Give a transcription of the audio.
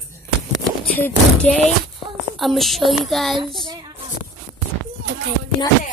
Today, I'm gonna show you guys. Okay, not.